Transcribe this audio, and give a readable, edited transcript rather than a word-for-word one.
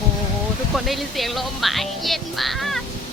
โอ้ทุกคนได้ยินเสียงลมไหมเย็นมาก